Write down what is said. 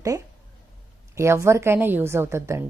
ఎవరికైనా యూజ్ అవుతుందండి.